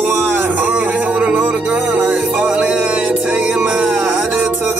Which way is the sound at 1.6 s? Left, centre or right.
Right.